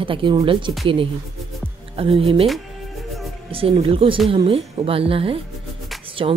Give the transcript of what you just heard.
ताकि नूडल चिपके नहीं। अब हमें इसे नूडल को इसे हमें उबालना है।